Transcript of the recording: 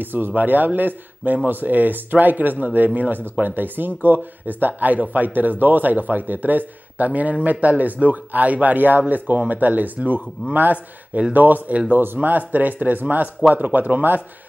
Sus variables. Vemos Strikers de 1945, está Aero Fighters 2, Aero Fighter 3. También en Metal Slug hay variables como Metal Slug más, el 2, el 2 más, 3, 3 más, 4, 4 más.